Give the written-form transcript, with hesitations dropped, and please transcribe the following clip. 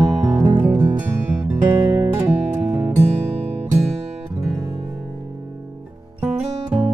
(no speech)